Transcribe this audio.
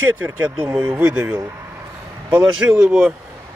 Четверть, я думаю, выдавил. Положил его.